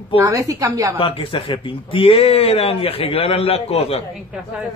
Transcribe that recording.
A ver si cambiaban. Para que se arrepintieran y arreglaran las cosas. En casa de